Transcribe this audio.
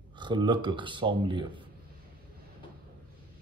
Gelukkig saamleef.